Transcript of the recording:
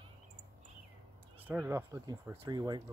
Started off looking for three white